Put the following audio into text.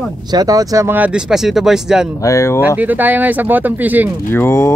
Shoutout sa mga Despacito Boys dyan. Ay, wow. Nandito tayo ngayon sa bottom fishing. Yo.